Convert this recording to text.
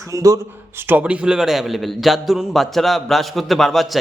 সুন্দর strawberry ফ্লেভারে available, যার দরুন বাচ্চারা ব্রাশ করতে বারবার চায়।